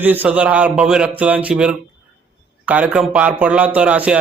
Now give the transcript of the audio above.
सदर हा भव्य रक्तदान शिबिर कार्यक्रम पार पडला. तर असे.